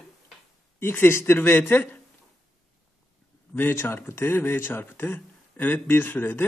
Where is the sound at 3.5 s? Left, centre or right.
Left.